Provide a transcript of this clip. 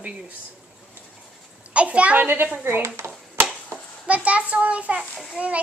Abuse. I found Find a different green. But that's the only green I.